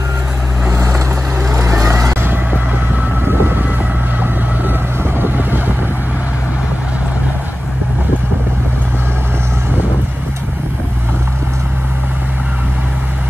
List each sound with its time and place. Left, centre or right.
0.7 s vehicle: right
1.5 s vehicle: right
3.3 s music: right
5.2 s vehicle: right